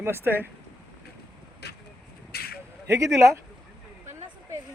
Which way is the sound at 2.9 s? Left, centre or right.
Right.